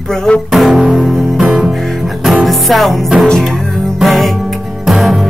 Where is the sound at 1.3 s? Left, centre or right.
Centre.